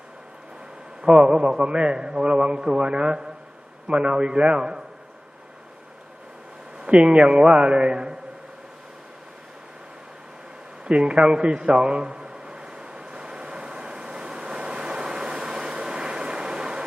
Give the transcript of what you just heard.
พ่อก็บอกกับแม่บอกระวังตัวนะ มันเอาอีกแล้ว จริงอย่างว่าเลย กินครั้งที่สอง